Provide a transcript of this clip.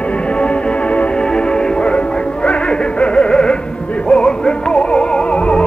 Mein Leben, die Hunde.